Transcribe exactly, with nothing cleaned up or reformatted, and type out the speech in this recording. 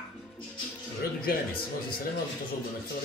Allora, tu già l'hai messo, poi sistemiamo tutto sopra, mettiamo.